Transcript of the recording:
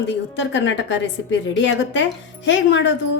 ಈ ಉತ್ತರ Karnataka recipe ready ಆಗುತ್ತೆ. ಹೇಗೆ ಮಾಡೋದು?